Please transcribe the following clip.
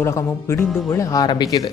உலகமும் இடிந்து விழ ஆரம்பிக்குது.